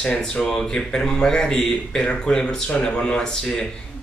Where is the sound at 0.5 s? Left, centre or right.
Centre.